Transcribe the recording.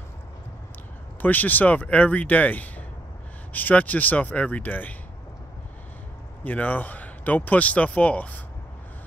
Push yourself every day. Stretch yourself every day. You know, don't put stuff off.